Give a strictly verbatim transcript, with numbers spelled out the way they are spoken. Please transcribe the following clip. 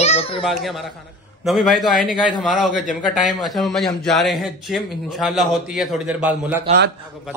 Doctor के पास गया हमारा खाना। नोमी भाई तो आए नहीं गाइस, हमारा हो गया जिम का टाइम। अच्छा मम्मा जी हम जा रहे हैं जिम, इंशाल्लाह होती है थोड़ी देर बाद मुलाकात।